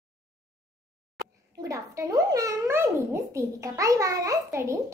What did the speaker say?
Good afternoon, ma'am. My name is Devika Paliwal. I study in